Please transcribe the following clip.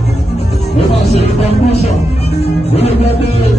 Ó máa ṣe conclusion. Ó lè jẹ́ pé.